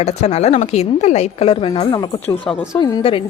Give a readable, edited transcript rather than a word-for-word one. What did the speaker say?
கிடச்சனால நமக்கு எந்த light colour வேணாலும் நமக்கு சூஸ் ஆகும். ஸோ இந்த ரெண்டு.